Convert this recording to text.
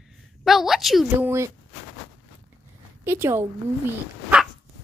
Bro, what you doing? Get your goofy.